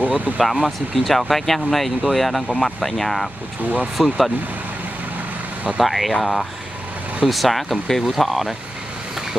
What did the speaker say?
Gỗ Tùng Tám xin kính chào khách nhé. Hôm nay chúng tôi đang có mặt tại nhà của chú Phương Tấn ở tại Phương Xá, Cẩm Khê, Phú Thọ đây.